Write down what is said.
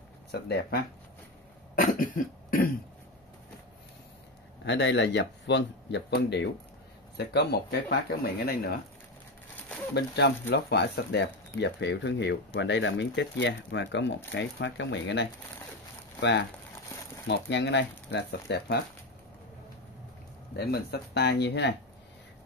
Sạch đẹp ha. Ở đây là dập vân điểu, sẽ có một cái khóa kéo miệng ở đây nữa. Bên trong lót vải sạch đẹp, dập hiệu thương hiệu, và đây là miếng tết da và có một cái khóa kéo miệng ở đây và một ngăn ở đây là sạch đẹp hết. Để mình xách tay như thế này.